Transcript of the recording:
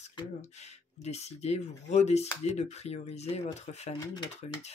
que vous décidez, vous redécidez de prioriser votre famille, votre vie de